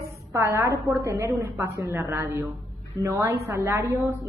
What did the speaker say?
Pagar por tener un espacio en la radio. No hay salarios.